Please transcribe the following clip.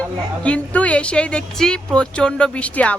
কিন্তু এসেই দেখছি প্রচন্ড বৃষ্টি।